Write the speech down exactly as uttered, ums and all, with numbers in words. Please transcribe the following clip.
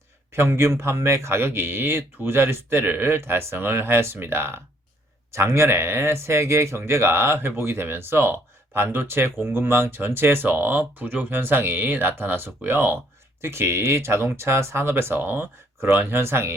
평균 판매 가격이 두 자릿수대를 달성을 하였습니다. 작년에 세계 경제가 회복이 되면서 반도체 공급망 전체에서 부족 현상이 나타났었고요. 특히 자동차 산업에서 그런 현상이